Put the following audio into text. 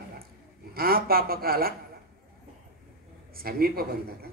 ಮಹಾಪಾಪಕಾಲ ಸಮೀಪ ಬಂದದ.